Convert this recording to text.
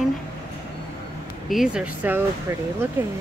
These are so pretty. Look at